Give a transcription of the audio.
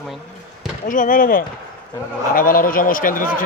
Hocam merhaba. Merhabalar hocam, hoş geldiniz.